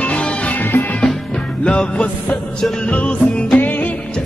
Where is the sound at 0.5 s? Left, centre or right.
Left.